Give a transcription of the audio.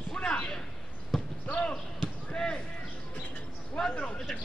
Una, dos, tres, cuatro.